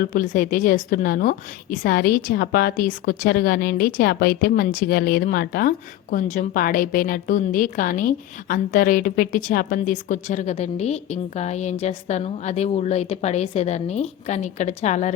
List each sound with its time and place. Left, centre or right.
0.0 s a woman's voice: left